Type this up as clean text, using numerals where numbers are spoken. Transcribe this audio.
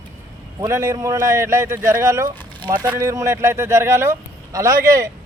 కుల నిర్మూలన ఎట్లయితే జరగాలో, మత నిర్మూలన ఎట్లయితే జరగాలో, అలాగే.